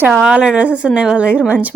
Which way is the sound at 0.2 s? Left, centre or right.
Right.